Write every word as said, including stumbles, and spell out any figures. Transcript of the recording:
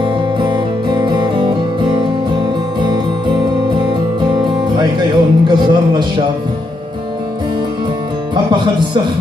ההיגיון גזר לשווא, הפחד סח.